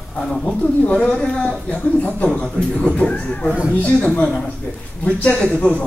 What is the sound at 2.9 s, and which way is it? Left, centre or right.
Speech, left.